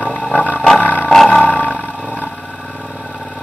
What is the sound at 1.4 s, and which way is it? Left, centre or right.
Roar, left.